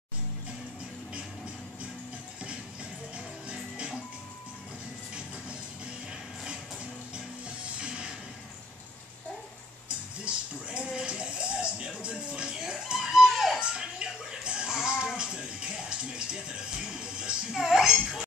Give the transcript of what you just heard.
This spring, death has never been funnier. The star-studded cast makes Death at a Funeral the Super Bowl.